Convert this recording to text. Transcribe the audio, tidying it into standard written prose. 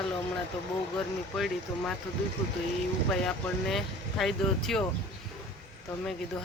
હાલો, હમણાં તો બહુ ગરમી પડી તો માથું દુખ્યું, તો એ ઉપાય આપણને ફાયદો થયો, તો મેં કીધું.